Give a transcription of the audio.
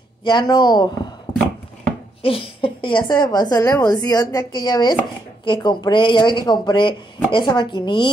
Ya no, ya se me pasó la emoción de aquella vez que compré, ya ve que compré esa maquinita.